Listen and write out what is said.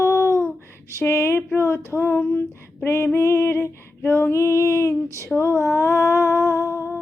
সে প্রথম প্রেমের রঙিন ছোঁয়া।